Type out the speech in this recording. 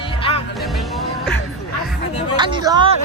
อ่ะอันนี้ไม่รอด อันนี้รอด